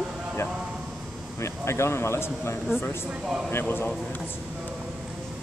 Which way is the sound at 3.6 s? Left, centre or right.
Left.